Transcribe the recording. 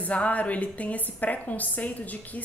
Ele tem esse preconceito de que